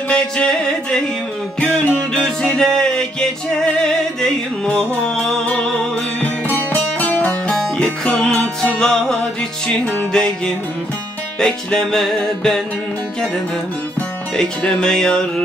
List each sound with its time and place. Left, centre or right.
0.1 s music: centre
6.2 s music: left
7.5 s music: centre
14.3 s music: centre